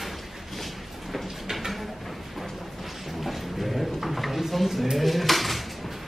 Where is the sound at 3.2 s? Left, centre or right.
Centre.